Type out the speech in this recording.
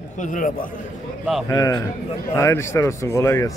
Gözüne bak. He. Hayırlı işler olsun, kolay gelsin.